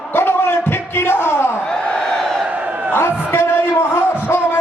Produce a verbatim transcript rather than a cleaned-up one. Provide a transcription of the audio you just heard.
কথা বলেন ঠিক কিনা? আজকের এই মহাসমাবেশ।